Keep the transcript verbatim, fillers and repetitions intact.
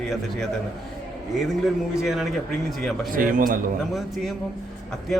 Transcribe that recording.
ചെയ്യാത്ത ചെയ്യാത്തതെന്ന്. ഏതെങ്കിലും ഒരു മൂവി ചെയ്യാനാണെങ്കിൽ എപ്പോഴെങ്കിലും ചെയ്യാം. പക്ഷേ ചെയ്യുമ്പോൾ നല്ലതാണ്. നമ്മൾ ചെയ്യുമ്പം അത്യാവശ്യം.